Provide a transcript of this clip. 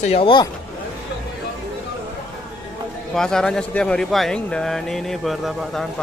Ya Allah. Pasarannya setiap hari Pahing dan ini bertepatan.